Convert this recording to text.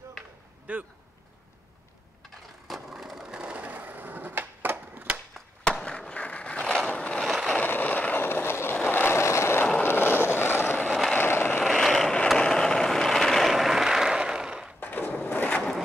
Do.